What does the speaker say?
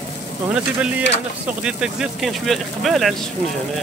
وهنا تيبان لي هنا في السوق ديال تاكزيرت كاين شوية إقبال على الشفنج هنا.